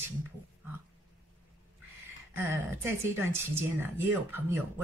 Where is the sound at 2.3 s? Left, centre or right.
Centre.